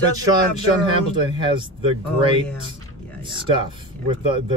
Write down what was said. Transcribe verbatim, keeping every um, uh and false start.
But Sean Sean Hambleton has the great oh, yeah. Yeah, yeah. stuff with the, the.